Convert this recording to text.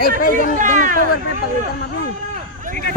Ey, dame power, para gritar más bien.